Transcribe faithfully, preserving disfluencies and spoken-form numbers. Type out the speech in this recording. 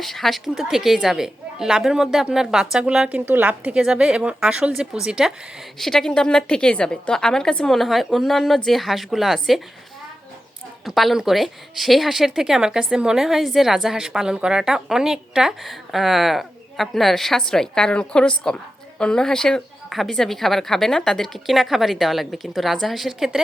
হাঁস কিন্তু থেকেই যাবে লাভের মধ্যে, আপনার বাচ্চাগুলার কিন্তু লাভ থেকে যাবে এবং আসল যে পুঁজিটা সেটা কিন্তু আপনার থেকেই যাবে। তো আমার কাছে মনে হয় অন্যান্য যে হাঁসগুলো আছে পালন করে, সেই হাঁসের থেকে আমার কাছে মনে হয় যে রাজা হাঁস পালন করাটা অনেকটা আপনার সাশ্রয়, কারণ খরচ কম। অন্য হাঁসের হাবিজাবি খাবার খাবে না, তাদেরকে কেনা খাবারই দেওয়া লাগবে, কিন্তু রাজা হাঁসের ক্ষেত্রে।